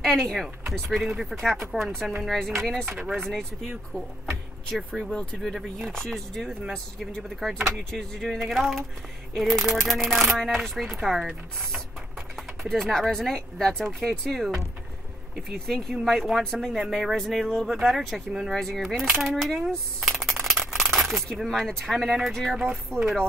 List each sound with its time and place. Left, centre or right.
0.0 s speech: centre
5.5 s speech: centre
5.9 s speech: centre
12.4 s speech: centre
15.6 s speech: centre
16.7 s speech: centre
18.6 s coin: centre
21.4 s speech: centre
22.9 s speech: centre